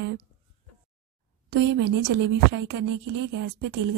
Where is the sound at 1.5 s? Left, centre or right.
Right.